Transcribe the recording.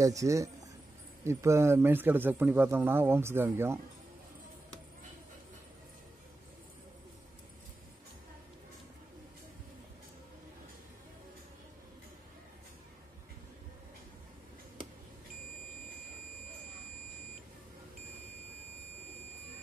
ஆச்சு. இப்போ மெயின்ஸ் கார்டை செக் பண்ணி பார்த்தோம்னா ஓம்ஸ் காமிக்கும்.